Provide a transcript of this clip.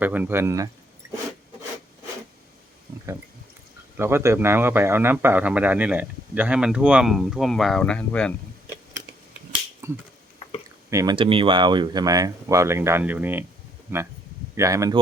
ไปเพลินๆนะ ครับ เราก็เติมน้ำเข้าไปเอาน้ำเปล่าธรรมดานี่แหละอย่าให้มันท่วมท่วมวาล์วนะเพื่อน นี่มันจะมีวาล์วอยู่ใช่ไหมวาล์วแรงดันอยู่นี่นะอย่าให้มันท่วม